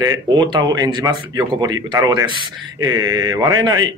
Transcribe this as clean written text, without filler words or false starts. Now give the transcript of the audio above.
で太田を演じます横堀宇太郎です。笑えない。